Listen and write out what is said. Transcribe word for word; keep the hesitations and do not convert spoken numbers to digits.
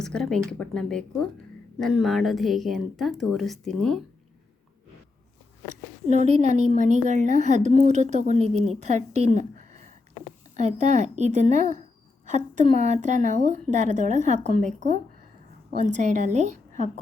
ಅದಕ್ಕೋಸ್ಕರ ಬೆಂಕಿಪೊಟ್ಟಣ ಬೇಕು. ನಾನು ಮಾಡೋದು ಹೇಗೆ ಅಂತ ತೋರಿಸ್ತೀನಿ ನೋಡಿ. ನಾನು ಈ ಮಣಿಗಳನ್ನ ಹದಿಮೂರು ತೊಗೊಂಡಿದ್ದೀನಿ, ಥರ್ಟೀನ್ ಆಯಿತಾ. ಇದನ್ನು ಹತ್ತು ಮಾತ್ರ ನಾವು ದಾರದೊಳಗೆ ಹಾಕ್ಕೊಬೇಕು, ಒಂದು ಸೈಡಲ್ಲಿ ಹಾಕ್ಕೊ.